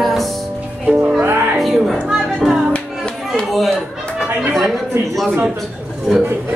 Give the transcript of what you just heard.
Ass humor. You would. And loving it. Yeah.